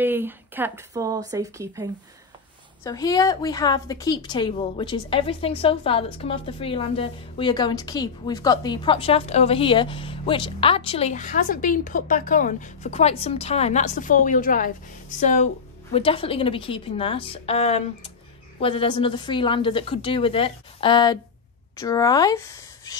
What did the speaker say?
Be kept for safekeeping. So here we have the keep table, which is everything so far that's come off the Freelander we are going to keep. We've got the prop shaft over here, which actually hasn't been put back on for quite some time. That's the four-wheel drive. So we're definitely going to be keeping that. Whether there's another Freelander that could do with it. Drive